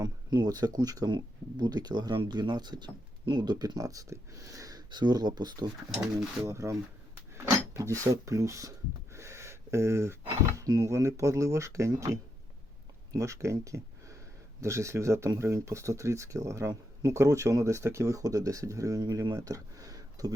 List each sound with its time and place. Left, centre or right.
0.0 s speech: right
4.9 s speech: right
6.4 s speech: right
9.1 s a sound: right
10.6 s speech: right